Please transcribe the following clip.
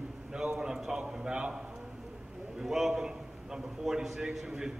know what I'm talking about. We welcome number 46, who is